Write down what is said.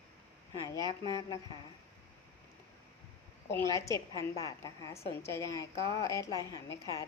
หายากมากนะคะ องค์ละ 7,000 บาทนะคะ สนใจยังไงก็ add ไลน์หาแม่ค้า